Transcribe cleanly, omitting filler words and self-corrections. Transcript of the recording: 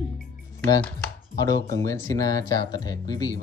Vâng, Audio Cường Nguyễn xin chào toàn thể quý vị.